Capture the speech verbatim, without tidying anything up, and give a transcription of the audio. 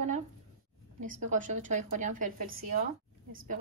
نصف قاشق چای‌خوری هم فلفل سیاه، نصف.